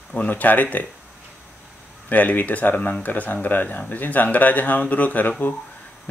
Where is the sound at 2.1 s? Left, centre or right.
Left.